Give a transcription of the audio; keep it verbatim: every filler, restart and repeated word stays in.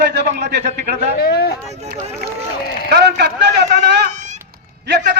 जायचं बांगलादेशात तिकडं जा. कारण घटना देताना एक तर.